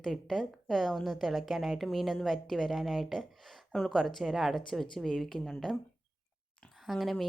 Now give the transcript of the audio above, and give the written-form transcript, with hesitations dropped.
ഇട്ട് ഒന്ന് തിളയ്ക്കാനായിട്ട്, മീനൊന്ന് വറ്റി വരാനായിട്ട് നമ്മൾ കുറച്ച് നേരം അടച്ച് വെച്ച് വേവിക്കുന്നുണ്ട്. അങ്ങനെ മീൻ.